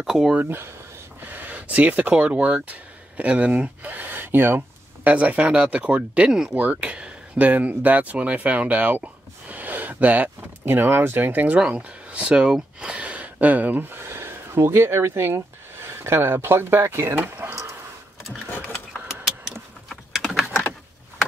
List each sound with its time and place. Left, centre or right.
0.0 s speech: centre
0.4 s speech: right
5.1 s speech: centre; by 17.6 s right
19.9 s typing: centre